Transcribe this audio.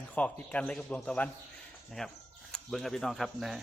คอกติดกันเลยกับดวงตะวัน นะครับ เบิ่งครับพี่น้องครับนะ